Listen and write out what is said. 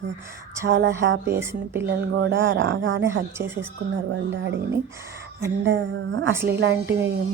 చాలా హ్యాపీ వేసింది. పిల్లలు కూడా రాగానే హగ్ చేసేసుకున్నారు వాళ్ళ డాడీని. అండ్ అసలు ఇలాంటివి.